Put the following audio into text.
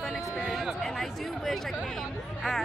Fun experience, and I do wish I came.